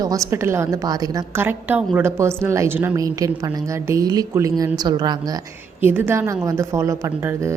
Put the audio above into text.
ஹாஸ்பிட்டலில் வந்து பார்த்தீங்கன்னா கரெக்டாக உங்களோட பர்சனல் ஹைஜீனை மெயின்டைன் பண்ணுங்கள், டெய்லி குளிங்கன்னு சொல்கிறாங்க. எது தான் நாங்கள் வந்து ஃபாலோ பண்ணுறது?